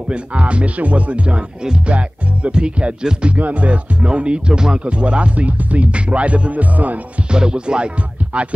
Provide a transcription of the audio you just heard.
Our mission wasn't done. In fact, the peak had just begun. There's no need to run, 'cause what I see seems brighter than the sun. But it was like I could.